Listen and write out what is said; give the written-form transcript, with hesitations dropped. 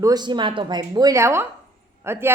ડોશીમાં તો ભાઈ બોલ્યા હો અત્યારે.